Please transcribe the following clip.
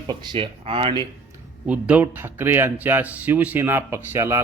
पक्ष आणि उद्धव ठाकरे यांच्या शिवसेना पक्षाला.